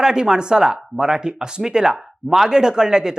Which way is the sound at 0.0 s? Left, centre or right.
Centre.